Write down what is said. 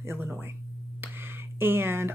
Illinois. And